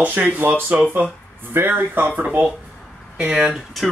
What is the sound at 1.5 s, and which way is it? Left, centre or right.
Speech, right.